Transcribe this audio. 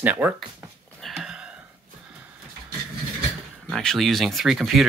Network. I'm actually using three computers.